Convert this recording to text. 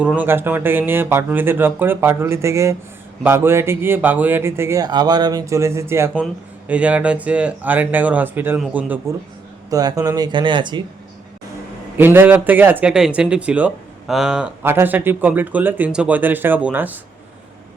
পুরোনো কাস্টমারটাকে নিয়ে পাটুলিতে ড্রপ করে পাটুলি থেকে বাগুইআটি গিয়ে বাগুইআটি থেকে আবার আমি চলে এসেছি। এখন এই জায়গাটা হচ্ছে RN Tagore hospital, Mukundapur. তো এখন আমি এখানে আছি। ইনড্রাইভ অ্যাপ থেকে আজকে একটা ইনসেন্টিভ ছিল, 28টা ট্রিপ কমপ্লিট করলে 345 টাকা বোনাস।